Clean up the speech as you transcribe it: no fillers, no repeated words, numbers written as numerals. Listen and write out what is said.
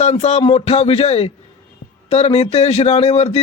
मोठा विजय, तर नितेश राणेवरती.